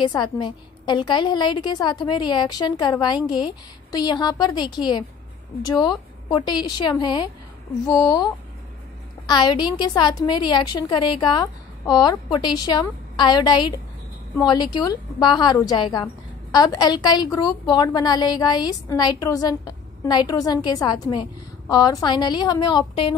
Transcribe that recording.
के साथ में, एल्काइल हैलाइड के साथ में रिएक्शन करवाएंगे तो यहाँ पर देखिए जो पोटेशियम है वो आयोडीन के साथ में रिएक्शन करेगा और potassium iodide molecule बाहर हो जाएगा। अब alkyl group bond बना लेगा इस नाइट्रोजन के साथ में और फाइनली हमें ऑब्टेन।